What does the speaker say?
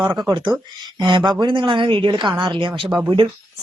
ചോറൊക്കെ കൊടുത്തു. ബബുവിന് നിങ്ങൾ അങ്ങനെ വീഡിയോയിൽ കാണാറില്ല. പക്ഷെ ബബുവിന്റെ